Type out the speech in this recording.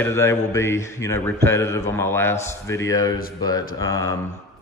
Today will be, you know, repetitive on my last videos, but